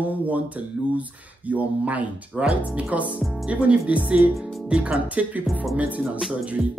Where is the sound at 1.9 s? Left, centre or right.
Right.